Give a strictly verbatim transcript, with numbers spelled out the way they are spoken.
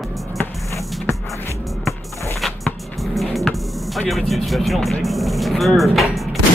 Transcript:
I give it to you, Stretch. You don't think so. Sir.